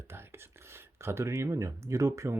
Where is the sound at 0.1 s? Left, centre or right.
Right.